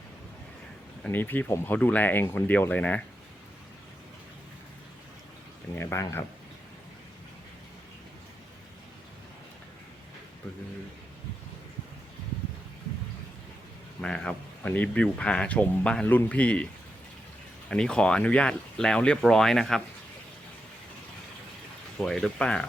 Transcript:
อันนี้พี่ผมเขาดูแลเองคนเดียวเลยนะ เป็นไงบ้างครับ ปึ๊บ มาครับ วันนี้บิวพาชมบ้านรุ่นพี่ อันนี้ขออนุญาตแล้วเรียบร้อยนะครับ สวยหรือเปล่า